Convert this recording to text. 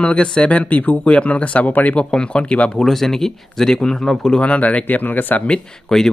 আপোনালোকে save and preview কৰি আপোনালোকে চাব পাৰিব ফৰ্মখন কিবা ভুল হৈছে নেকি। যদি কোনো ধৰণৰ ভুল হোৱা নাই, ডাইৰেক্টলি আপোনালোকে ছাবমিট কৰি দিব।